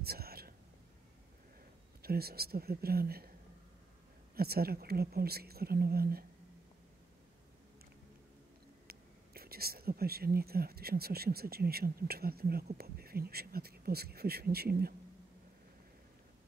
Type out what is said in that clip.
Car, który został wybrany na cara króla Polski, koronowany 20 października w 1894 roku po objawieniu się Matki Boskiej w Oświęcimiu.